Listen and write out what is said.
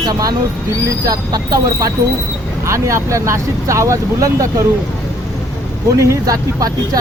माणूस दिल्लीच्या तख्तावर पाठवू आणि आपल्या नाशिकचा आवाज बुलंद करू. कोणीही जातीपातीच्या.